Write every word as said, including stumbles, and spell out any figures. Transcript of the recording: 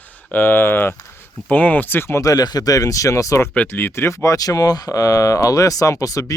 Е, по-моєму, в цих моделях іде він ще на сорок п'ять літрів, бачимо, е, але сам по собі.